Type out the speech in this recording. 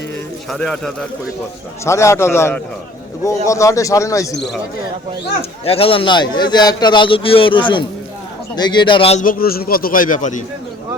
8,500 করে কস্তা। 8,500। গত হাটে 9.5 ছিল। 1000 নাই। এই যে একটা রাজকীয় রসুন, দেখি এটা রাজভোগ রসুন কত কয় ব্যাপারী?